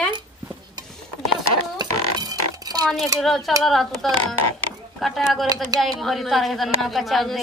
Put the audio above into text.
जो पानी के चल रहा तू त कटा करे त जाए के घरी तारे त ना कचा।